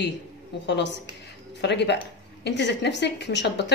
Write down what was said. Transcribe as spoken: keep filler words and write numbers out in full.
وخلاص. اتفرجي بقى، انت ذات نفسك مش هتبطلي.